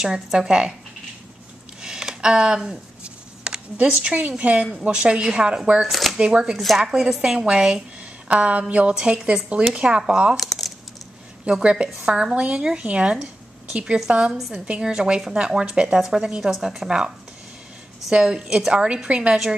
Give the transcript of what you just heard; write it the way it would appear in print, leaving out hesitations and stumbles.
Insurance, it's okay. This training pen will show you how it works. They work exactly the same way. You'll take this blue cap off. You'll grip it firmly in your hand. Keep your thumbs and fingers away from that orange bit. That's where the needle's going to come out. So it's already pre-measured.